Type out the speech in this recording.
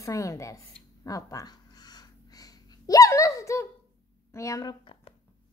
Să invers. Opa. Eu nu știu. I-am rupt cap.